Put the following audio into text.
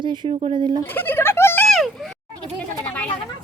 শুরু করে দিল।